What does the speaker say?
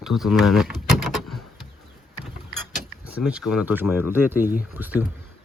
Тут у мене самичка, вона теж має родити, її пустив.